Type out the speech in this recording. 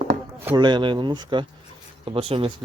Kuleja na jedną nóżkę. Zobaczymy.